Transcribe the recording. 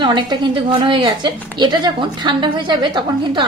অনেকটা কিন্তু ঘন হয়ে গেছে। এটা যখন ঠান্ডা হয়ে যাবে তখন কিন্তু